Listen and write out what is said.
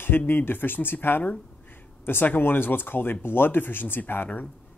Kidney deficiency pattern. The second one is what's called a blood deficiency pattern.